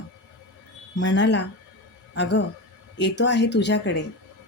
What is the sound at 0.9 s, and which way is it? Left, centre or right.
Speech, left.